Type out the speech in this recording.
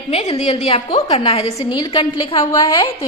में जल्दी जल्दी आपको करना है। जैसे नीलकंठ लिखा हुआ है तो।